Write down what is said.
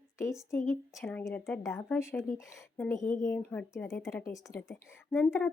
ಟೇಸ್ಟಿಯಾಗಿ ಚೆನ್ನಾಗಿರುತ್ತೆ. ಡಾಬಾ ಶೈಲಿನಲ್ಲಿ ಹೇಗೆ ಮಾಡ್ತೀವಿ ಅದೇ ಥರ ಟೇಸ್ಟ್ ಇರುತ್ತೆ. ನಂತರ.